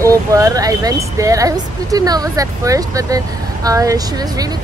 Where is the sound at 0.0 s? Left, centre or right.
Centre.